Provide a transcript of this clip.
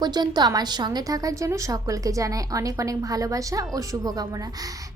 পর্যন্ত আমার সঙ্গে থাকার জন্য সকলকে জানাই অনেক অনেক ভালোবাসা ও শুভকামনা।